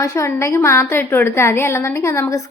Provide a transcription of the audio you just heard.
ആവശ്യം ഉണ്ടെങ്കിൽ മാത്രം ഇട്ട് കൊടുത്താൽ മതി, അല്ലെന്നുണ്ടെങ്കിൽ അത് നമുക്ക്